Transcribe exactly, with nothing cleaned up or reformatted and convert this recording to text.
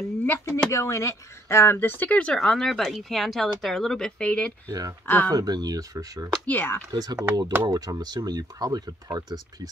Nothing to go in it. Um, the stickers are on there, but you can tell that they're a little bit faded. Yeah, definitely um, been used for sure. Yeah. It does have the little door, which I'm assuming you probably could part this piece.